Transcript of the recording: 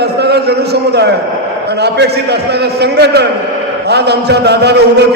असणारा जनसमुदाय आणि अपेक्षित असणारं संघटन आज आमच्या दादानं उभं.